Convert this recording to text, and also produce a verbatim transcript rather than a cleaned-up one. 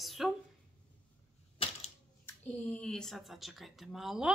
I sad sačekajte malo.